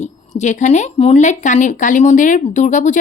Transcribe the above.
যেখানে মুনলাইট কালী মন্দিরের দুর্গাপূজা।